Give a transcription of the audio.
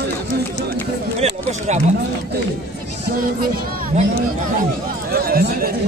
9-8.